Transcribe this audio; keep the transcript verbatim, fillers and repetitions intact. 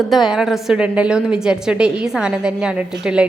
വെറുതെ വേറെ ഡ്രസ്സ് ഇടണ്ടല്ലോ എന്ന് വിചാരിച്ചിട്ട് ഈ സാധനം തന്നെയാണ് ഇട്ടിട്ടുള്ളത്.